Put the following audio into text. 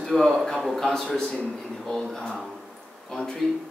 Do a couple of concerts in the whole country.